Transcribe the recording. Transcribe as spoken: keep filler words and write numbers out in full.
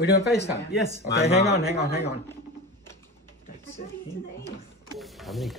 We doing FaceTime? Yes. Okay, hang on, hang on, hang on. That's it. How many?